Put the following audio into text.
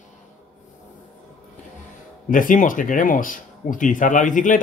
Decimos que queremos utilizar la bicicleta.